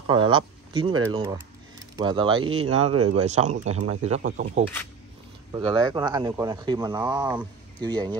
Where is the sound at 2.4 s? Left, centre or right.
Right.